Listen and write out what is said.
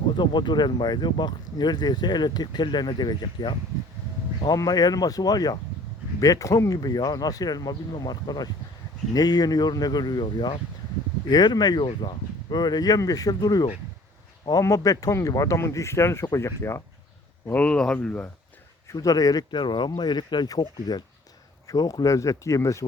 O da bodur elmaydı. Bak neredeyse elektrik tellerine değecek ya. Ama elması var ya, beton gibi ya. Nasıl elma bilmem arkadaş. Ne yeniyor ne görüyor ya. Ermiyor da. Böyle yemyeşil duruyor. Ama beton gibi adamın dişlerini sokacak ya. Vallahi billahi. Şurada da erikler var ama erikler çok güzel. Çok lezzetli yemesi.